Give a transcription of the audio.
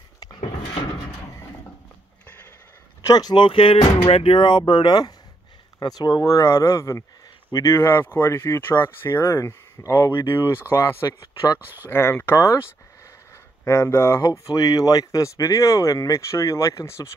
Truck's located in Red Deer, Alberta. That's where we're out of, and we do have quite a few trucks here, and all we do is classic trucks and cars. And hopefully you like this video, and make sure you like and subscribe.